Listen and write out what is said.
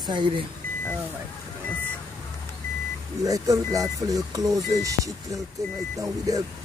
Side. Oh my goodness. We right now we glad for the close this shit little thing right now. We there.